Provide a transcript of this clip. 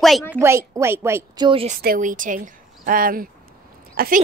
Wait, wait, wait, wait. George is still eating. I think.